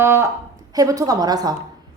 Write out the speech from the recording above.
Have to가 뭐라서?